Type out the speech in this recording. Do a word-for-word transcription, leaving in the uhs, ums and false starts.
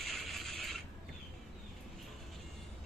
(no speech)